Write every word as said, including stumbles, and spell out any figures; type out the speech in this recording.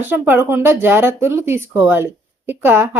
వర్షం పడకుండా జాగ్రత్తలు తీసుకోవాలి. ఇక.